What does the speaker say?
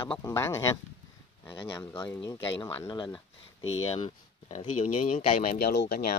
Bóc em bán rồi ha. Cả nhà mình coi những cây nó mạnh nó lên nè. Thì thí dụ như những cây mà em giao lưu cả nhà.